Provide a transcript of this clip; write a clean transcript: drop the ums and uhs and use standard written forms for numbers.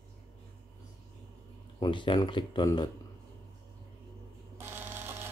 Kemudian klik download.